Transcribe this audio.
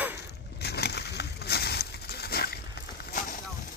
Washed out.